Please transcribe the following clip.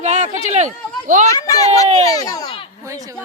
চলে ওকে।